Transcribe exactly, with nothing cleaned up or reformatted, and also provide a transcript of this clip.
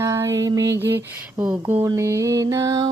মেঘে, ও গুনে নাও।